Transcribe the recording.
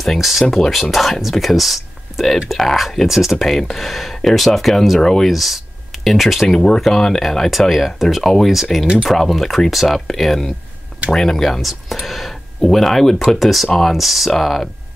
Things simpler sometimes because it's just a pain. Airsoft guns are always interesting to work on, and I tell you, there's always a new problem that creeps up in random guns. When I would put this on